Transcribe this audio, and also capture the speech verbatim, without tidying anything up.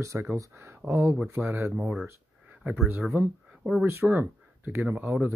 Motorcycles, all with flathead motors. I preserve them or restore them to get them out of the